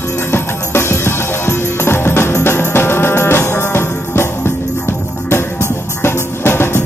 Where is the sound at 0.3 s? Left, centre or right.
Left.